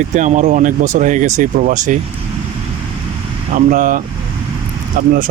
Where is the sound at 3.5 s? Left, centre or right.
Right.